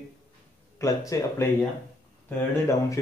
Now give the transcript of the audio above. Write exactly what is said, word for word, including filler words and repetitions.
Clutch apply ചെയ്യുക. Third down.